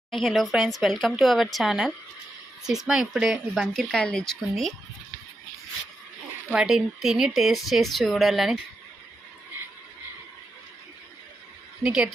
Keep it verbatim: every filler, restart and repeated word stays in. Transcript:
Hello friends, welcome to our channel. Sisma ఇప్పుడే ఈ బంకిరికాయలు తెచ్చుకుంది. వాటిని తిని టేస్ట్ చేసి చూడాలని. నీకు.